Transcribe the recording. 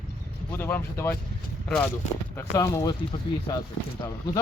Буде вам ще давати раду. Так само от і по 50 Кентавр. Ну.